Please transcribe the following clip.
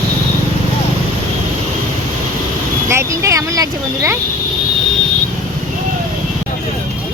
লাইটিংটা কেমন লাগছে বন্ধুরা?